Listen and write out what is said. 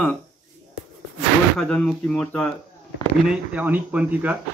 Gorkha Janmukti Morcha Vinay अनितपन्थीका।